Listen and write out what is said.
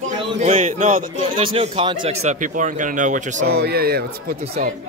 Wait, no, there's no context that people aren't going to know what you're selling. Oh, yeah, let's put this up.